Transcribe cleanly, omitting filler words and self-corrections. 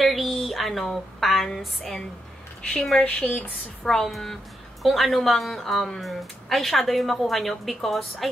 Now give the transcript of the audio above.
Pans and shimmer shades from kung ano mang eyeshadow yung makuha nyo because I